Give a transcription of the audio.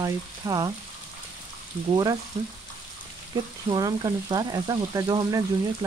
Pythagoras के theorem के अनुसार ऐसा होता है, जो हमने जूनियर क्लास।